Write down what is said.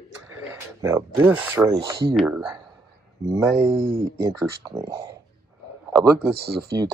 Now this right here may interest me. I've looked at this a few